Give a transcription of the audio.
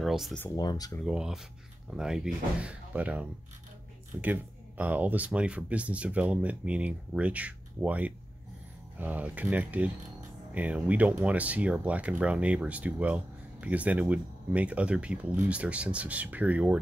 Or else this alarm's going to go off on the IV. But we give all this money for business development, meaning rich, white, connected, and we don't want to see our black and brown neighbors do well, because then it would make other people lose their sense of superiority.